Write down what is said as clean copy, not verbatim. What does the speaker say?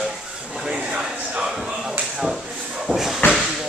Crazy.